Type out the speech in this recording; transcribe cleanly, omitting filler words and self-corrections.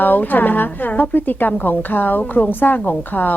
ใช่ไหมคะ ค่ะ เพราะพฤติกรรมของเขาโครงสร้างของเขา